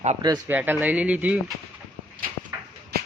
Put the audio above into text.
આપણે સ્વેટર લઈ લીધી.